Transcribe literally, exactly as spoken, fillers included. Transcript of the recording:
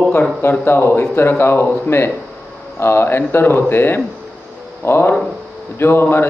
कर, करता हो, इस तरह का हो, उसमें एंटर होते हैं। और जो हमारा।